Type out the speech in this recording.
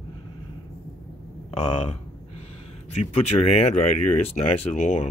If you put your hand right here, it's nice and warm.